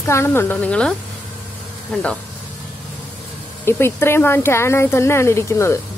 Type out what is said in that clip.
കാണുന്നുണ്ടോ നിങ്ങൾ? കണ്ടോ, ഇപ്പൊ ഇത്രയും ഭാഗം ടാനായി തന്നെയാണ് ഇരിക്കുന്നത്.